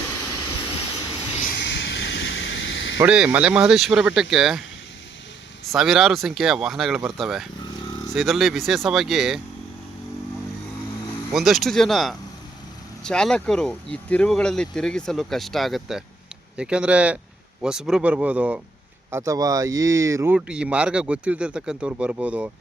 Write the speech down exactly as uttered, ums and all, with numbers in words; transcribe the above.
ನೋಡಿ, ಮಲೆ ಮಹದೇಶ್ವರ ಬೆಟ್ಟಕ್ಕೆ ಸಾವಿರಾರು ಸಂಖ್ಯೆಯ ವಾಹನಗಳು ಬರ್ತವೆ. ಸೊ ಇದರಲ್ಲಿ ವಿಶೇಷವಾಗಿ ಒಂದಷ್ಟು ಜನ ಚಾಲಕರು ಈ ತಿರುವುಗಳಲ್ಲಿ ತಿರುಗಿಸಲು ಕಷ್ಟ ಆಗುತ್ತೆ. ಏಕೆಂದರೆ ಹೊಸಬ್ರು ಬರ್ಬೋದು ಅಥವಾ ಈ ರೂಟ್, ಈ ಮಾರ್ಗ ಗೊತ್ತಿಲ್ಲದಿರ್ತಕ್ಕಂಥವ್ರು ಬರ್ಬೋದು.